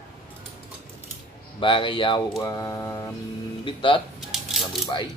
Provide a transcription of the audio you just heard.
Ba cây dao bít tết là 17.